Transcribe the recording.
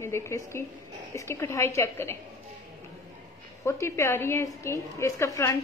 ये देखिए इसकी कढ़ाई चेक करें, बहुत ही प्यारी है इसकी। ये इसका फ्रंट।